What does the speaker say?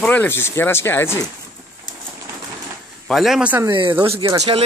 Προέλευσης, Κερασιά, έτσι. Παλιά ήμασταν εδώ στην Κερασιά, λέει.